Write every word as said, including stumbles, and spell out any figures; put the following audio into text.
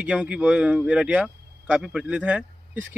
गेहूँ की वेराइटियाँ काफ़ी प्रचलित हैं। इसकी।